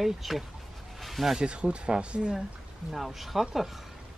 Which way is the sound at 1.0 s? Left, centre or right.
Centre.